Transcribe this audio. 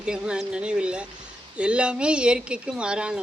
நினைவில்லை. எல்லாமே இயற்கைக்கு மாறான.